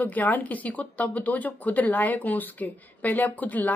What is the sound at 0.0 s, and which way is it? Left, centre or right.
Speech, left.